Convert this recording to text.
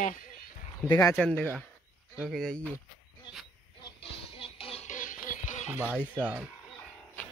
दिखा चंद दिखा, रुक जाइए भाई साहब।